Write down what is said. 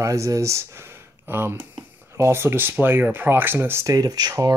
Rises. Also display your approximate state of charge.